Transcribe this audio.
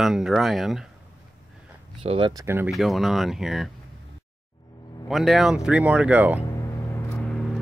Done drying, so that's going to be going on here. One down, three more to go.